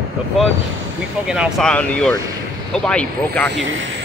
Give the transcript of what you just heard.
The fuck? We fucking outside in New York. Nobody broke out here.